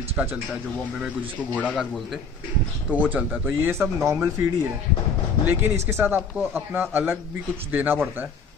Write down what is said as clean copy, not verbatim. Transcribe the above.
का चलता है, जो बॉम्बे में जिसको घोड़ा घास बोलते हैं, तो वो चलता है। तो ये सब नॉर्मल फीड ही है, लेकिन इसके साथ आपको अपना अलग भी कुछ देना पड़ता है।